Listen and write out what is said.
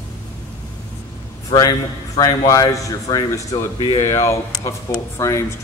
Frame wise, your frame is still a BAL Huxbolt frame,